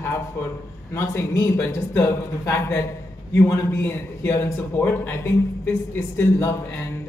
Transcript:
Have for, I'm not saying me, but just the fact that you want to be here and support. I think this is still love, and.